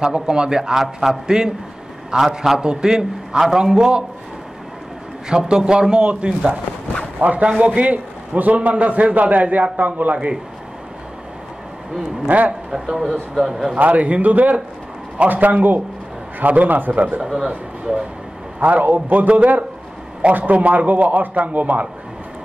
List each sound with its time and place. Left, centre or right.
0.0 s a man's voice: right
2.6 s a man's voice: centre
5.3 s a man's voice: centre
7.2 s a man's voice: right
12.3 s a man's voice: right
12.7 s a man's voice: centre
13.7 s a man's voice: right
18.6 s a man's voice: right